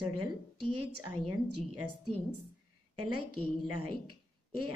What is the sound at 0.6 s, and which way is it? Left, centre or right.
Speech, right.